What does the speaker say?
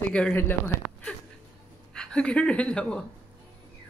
The gorilla one. A gorilla one.